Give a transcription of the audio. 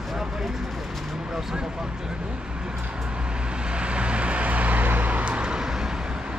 Da, băieții, eu nu vreau să mă fac.